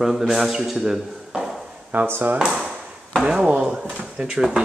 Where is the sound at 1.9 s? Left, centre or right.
Right.